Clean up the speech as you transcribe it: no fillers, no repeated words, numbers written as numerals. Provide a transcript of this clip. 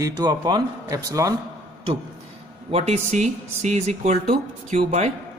D2 upon epsilon 2. What is C? C is equal to Q by